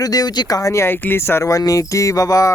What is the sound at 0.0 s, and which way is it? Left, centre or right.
Speech, left.